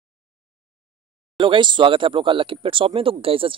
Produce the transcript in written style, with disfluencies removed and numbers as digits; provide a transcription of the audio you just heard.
Hello guys, स्वागत है आप लोग का lucky pet shop में। तो गाइस आज